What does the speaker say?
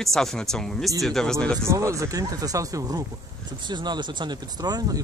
Селфі на цьому місці, де ви знайдете загадку. Обов'язково Закиньте це селфі в групу, щоб всі знали, що це не підстроєно. І